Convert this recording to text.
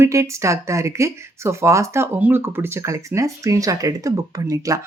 Limited stock தான் இருக்குது. So ஃபாஸ்ட்டாக உங்களுக்கு பிடிச்ச கலெக்ஷனை ஸ்க்ரீன்ஷாட் எடுத்து புக் பண்ணிக்கலாம்.